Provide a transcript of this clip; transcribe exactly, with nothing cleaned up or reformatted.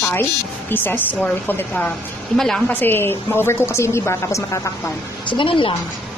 Five pieces, or we call it uh, lima lang kasi ma-overcook kasi yung iba tapos matatakpan. So, ganun lang.